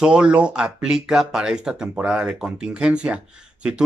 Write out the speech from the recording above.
Solo aplica para esta temporada de contingencia. Si tú